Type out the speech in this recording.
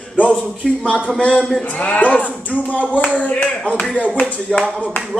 Those who keep my commandments, those who do my word, I'm going to be there with you, y'all. I'm going to be